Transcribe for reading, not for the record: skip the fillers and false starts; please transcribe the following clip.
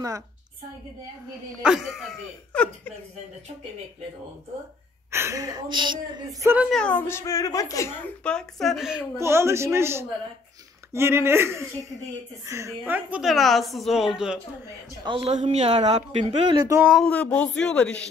Saygıdeğer velileri de tabii çocuklar üzerinde çok emekleri oldu. Ve onları biz Sana ne almış böyle bak. Bak sen bu alışmış yerine. Bir şekilde yetişsin diye. Bak bu da rahatsız oldu. Allah'ım ya Rabbim, böyle doğallığı bozuyorlar işte.